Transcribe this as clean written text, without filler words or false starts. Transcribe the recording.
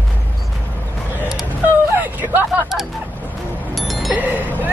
Oh my God.